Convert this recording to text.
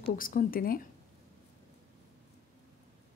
ಕೂಗ್ಸ್ಕೊತೀನಿ.